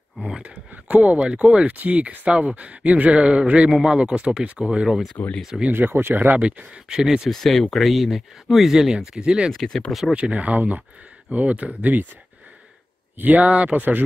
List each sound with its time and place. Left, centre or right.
1.4 s speech: right
1.7 s speech: right
5.2 s speech: left
5.7 s speech: right
6.4 s speech: centre
7.2 s speech: centre
9.5 s speech: centre
10.1 s speech: right
13.2 s speech: right